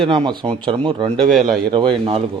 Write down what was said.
నామ సంవత్సరము 2024.